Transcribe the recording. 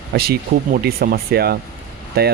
अशी खूप मोठी समस्या तयार.